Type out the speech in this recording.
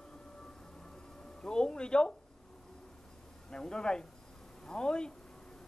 Chú uống đi chú. Mày uống trước đi. Thôi.